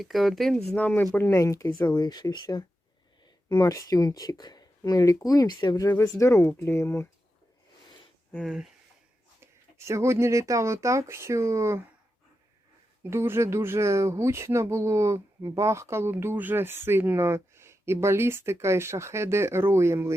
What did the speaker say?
Тільки один з нами больненький залишився. Марсюнчик. Ми лікуємося, вже виздоровлюємо. Сьогодні літало так, що дуже-дуже гучно було, бахкало дуже сильно. І балістика, і шахеди роєм.